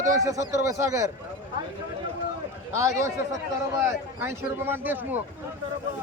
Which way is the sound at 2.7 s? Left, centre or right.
Centre.